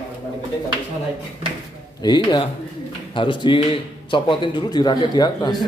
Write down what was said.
Iya, harus dicopotin dulu, dirakit di atas.